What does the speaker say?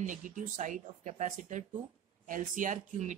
Negative side of capacitor to LCR Q meter.